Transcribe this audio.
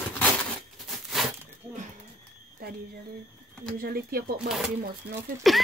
That usually tape up, but we must know if you